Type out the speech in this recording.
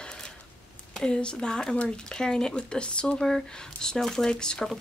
Is that, and we're pairing it with the silver snowflake scrub.